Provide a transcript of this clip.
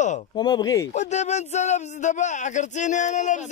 وما بغيت. ودابا انت لابس، دابا عكرتيني أنا لابس.